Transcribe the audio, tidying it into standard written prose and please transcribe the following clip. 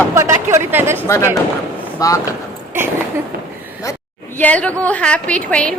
ಪಟಾಕಿ ಹೊಡಿತಾ ಇದ್ದಾರೆ. ಎಲ್ರಿಗೂ ಹ್ಯಾಪಿ 20.